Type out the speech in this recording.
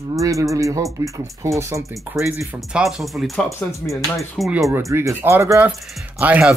Really, really hope we can pull something crazy from Topps. Hopefully Topps sends me a nice Julio Rodriguez autograph. I have